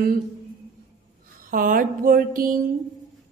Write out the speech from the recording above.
Hardworking.